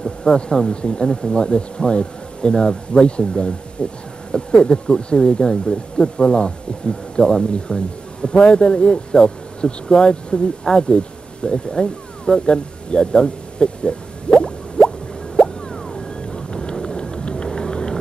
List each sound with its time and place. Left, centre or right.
0.3 s speech: left
3.0 s speech: left
10.7 s a sound: left
15.7 s a sound: centre
16.8 s music: left
17.5 s vehicle: left